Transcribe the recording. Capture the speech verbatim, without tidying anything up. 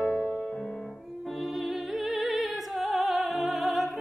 Miserere.